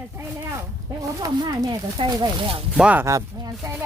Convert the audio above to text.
ใส่แล้วไปอบรมมาแม่ก็ใส่ไว้แล้ว บ่ครับ แม่ใส่แล้ว